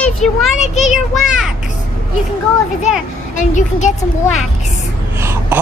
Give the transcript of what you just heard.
If you want to get your wax, you can go over there and you can get some wax.